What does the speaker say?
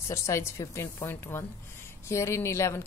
Exercise 15.1. Here in 11